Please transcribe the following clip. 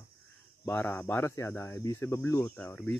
12, 12 से याद आया, बी से बबलू होता है और बी।